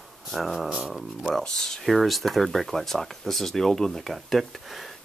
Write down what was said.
What else? Here is the third brake light socket. This is the old one that got dicked.